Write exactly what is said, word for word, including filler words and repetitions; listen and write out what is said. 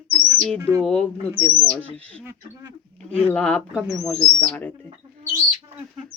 І довбнути можеш. І лапками можеш вдарити.